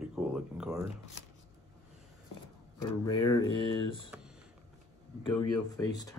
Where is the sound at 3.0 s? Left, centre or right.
Centre.